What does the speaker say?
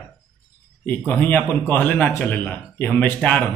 ई कहीं अपन कहले ना चलेला कि हम स्टार।